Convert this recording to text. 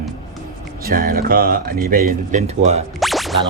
ใช่แล้วก็อันนี้ไปเล่นทัวร์ลาน